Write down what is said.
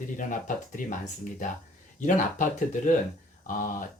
이런 아파트들이 많습니다. 이런 아파트들은